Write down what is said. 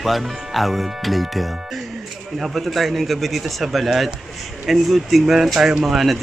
1 hour later. Inabot na tayo ng gabi dito sa Balad. And good thing, meron tayong mga.